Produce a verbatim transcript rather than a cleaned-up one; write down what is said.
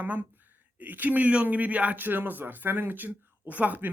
Tamam. iki milyon gibi bir açığımız var. Senin için ufak bir